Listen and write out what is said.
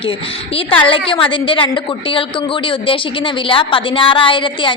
ഈ തള്ളയ്ക്കും അതിന്റെ രണ്ട് കുട്ടികൾക്കും കൂടി ഉദ്ദേശിക്കുന്ന വില 16,500.